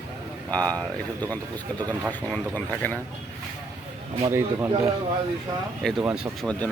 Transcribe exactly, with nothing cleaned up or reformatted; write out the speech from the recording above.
আর এইসব দোকান তো ফুচকার দোকান, ভাসমান দোকান থাকে না। আমার এই দোকানটা, এই দোকান সবসময়ের জন্য।